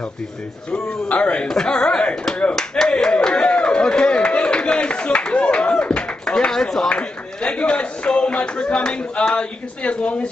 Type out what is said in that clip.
Help these days. All right. All right. Here we go. Hey. Okay. Thank you guys so much. Yeah, it's on. Thank you guys so much for coming. You can stay as long as